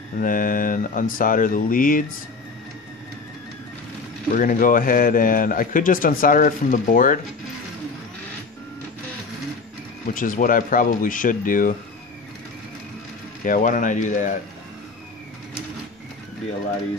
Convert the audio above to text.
And then unsolder the leads. We're gonna go ahead and I could just unsolder it from the board, which is what I probably should do. Yeah, why don't I do that? It'd be a lot easier.